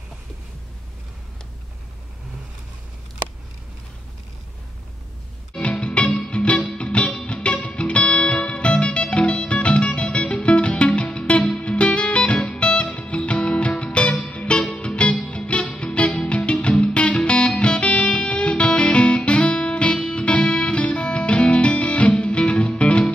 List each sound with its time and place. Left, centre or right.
5.6 s music: left